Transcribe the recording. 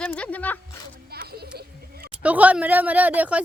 จิ้มจิ้มจิ้มมา ทุกคนมาเด้อมาเด้อเดี๋ยวค่อย